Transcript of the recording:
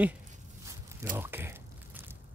이렇게.